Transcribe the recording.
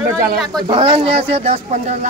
ભાડે લે છે 10-15.